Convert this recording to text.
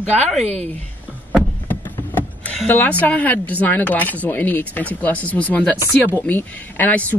Gary. The last time I had designer glasses or any expensive glasses was one that Sia bought me, and I